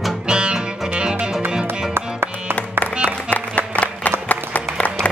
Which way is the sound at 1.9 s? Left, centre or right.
Right.